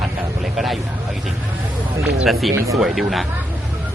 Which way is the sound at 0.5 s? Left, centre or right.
Centre.